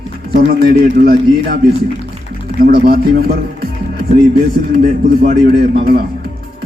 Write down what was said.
സ്വർണം നേടിയിട്ടുള്ള ജീന ബേസിൽ നമ്മുടെ പാർട്ടി മെമ്പർ ശ്രീ ബേസിലിന്റെ പുതുപ്പാടിയുടെ മകളാണ്.